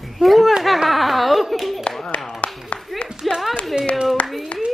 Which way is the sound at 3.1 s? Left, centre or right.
Centre.